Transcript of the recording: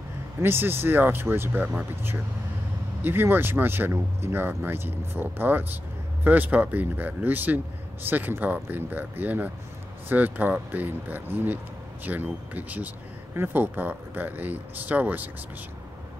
And this is the afterwards about my big trip. If you watch my channel, you know I've made it in four parts. First part being about Lucerne, second part being about Vienna, third part being about Munich, general pictures, and the fourth part about the Star Wars exhibition.